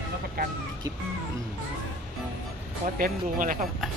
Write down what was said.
รับประกัน คลิป เพราะเต็นท์ดูมาแล้ว